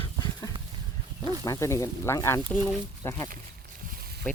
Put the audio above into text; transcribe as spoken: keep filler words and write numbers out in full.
หมาตัวนี้ก็หลังอ่านตุ้งนุ่งแต่หัก ไป